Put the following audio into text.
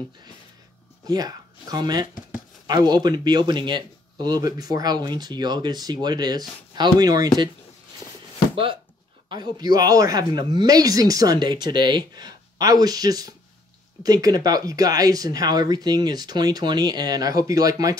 Yeah, comment. I will be opening it a little bit before Halloween so you all get to see what it is. Halloween oriented. But I hope you all are having an amazing Sunday today. I was just thinking about you guys and how everything is 2020, and I hope you like my